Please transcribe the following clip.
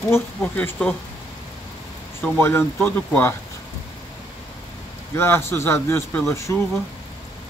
Curto porque estou molhando todo o quarto. Graças a Deus pela chuva.